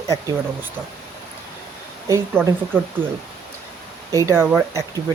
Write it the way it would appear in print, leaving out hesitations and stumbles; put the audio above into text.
Activate অবস্থা। এই clotting factor 12 এইটা আবার অ্যাক্টিভেট।